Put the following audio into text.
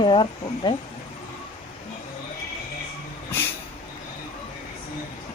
ചേർപ്പുണ്ട്.